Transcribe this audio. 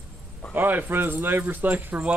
All right, friends and neighbors, thank you for watching.